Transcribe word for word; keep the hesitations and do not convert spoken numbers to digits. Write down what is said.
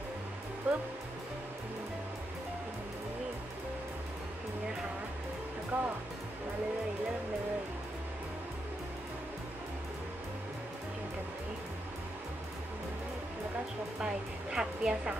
ปึ๊บ อย่างนี้ อย่างนี้นะคะแล้วก็มาเลยเริ่มเลย เห็นกันไหม แล้วก็ชกไปถักเปียสาม